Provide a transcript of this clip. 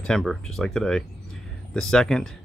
September, just like today, the 2nd.